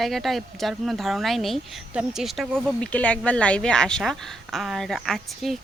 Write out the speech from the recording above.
জায়গাটা যার কোনো ধারণাই নেই। তো আমি চেষ্টা করব বিকেলে একবার লাইভে আসা। আর আজকে।